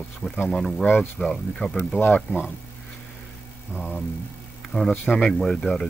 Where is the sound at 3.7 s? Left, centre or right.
Centre.